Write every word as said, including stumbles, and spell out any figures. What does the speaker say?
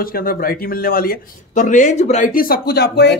उसके अंदर वैरायटी मिलने वाली है। तो रेंज, वैरायटी सब कुछ आपको एक।